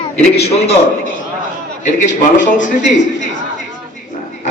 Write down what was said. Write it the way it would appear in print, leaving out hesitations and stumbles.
এটা কি সুন্দর? এটা কি ভালো সংস্কৃতি? না।